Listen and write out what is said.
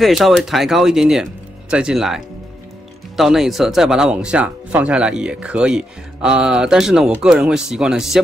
可以稍微抬高一点点，再进来到内侧，再把它往下放下来也可以啊。但是呢，我个人会习惯呢，先。